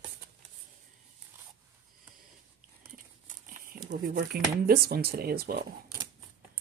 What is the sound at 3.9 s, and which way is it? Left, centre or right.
Speech, right.